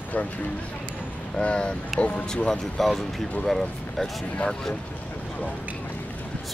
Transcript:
Countries and over 200,000 people that have actually marked them. So.